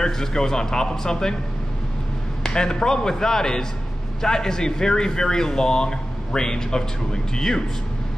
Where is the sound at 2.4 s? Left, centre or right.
Centre.